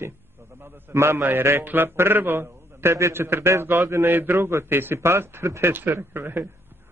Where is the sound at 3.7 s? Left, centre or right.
Right.